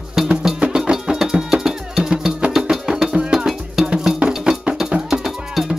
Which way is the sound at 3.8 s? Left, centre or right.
Centre.